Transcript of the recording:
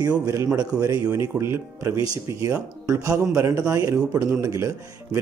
വിരൽ മടക്ക് വരെ യോനിക്കുള്ളിൽ പ്രവേശിപ്പിക്കുക. ഉൾഭാഗം വരണ്ടതായി അനുഭവപ്പെടുന്നുണ്ടെങ്കിൽ.